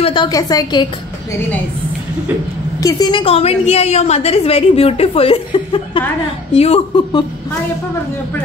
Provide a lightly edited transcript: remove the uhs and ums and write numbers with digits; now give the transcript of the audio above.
बताओ कैसा है cake? Very nice. किसी ने कमेंट किया your mother is very beautiful. You.